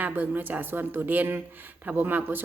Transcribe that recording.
เบิ่งเนาะจ้า ส่วนตัวเด่น ถ้าบ่มักบ่